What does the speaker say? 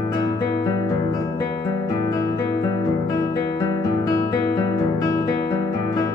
(no speech)